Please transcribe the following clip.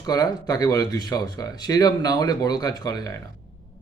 করা, তাকে বলে দুঃসাহস করা। সেইরকম না হলে বড় কাজ করা যায় না।